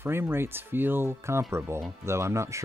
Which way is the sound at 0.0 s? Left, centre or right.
Right.